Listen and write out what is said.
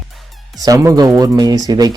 சமூக ஓர்மையை சிதைக்கும்.